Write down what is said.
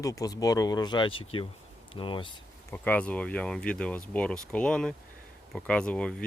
По збору врожайчиків. Ну ось, показував я вам відео збору з колони, показував.